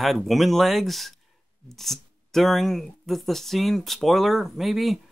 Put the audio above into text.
Had woman legs during the scene. Spoiler, maybe?